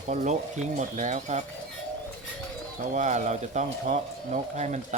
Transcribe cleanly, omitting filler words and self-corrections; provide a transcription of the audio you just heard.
ก็โละทิ้งหมดแล้วครับ เพราะว่าเราจะต้องเพาะนกให้มัน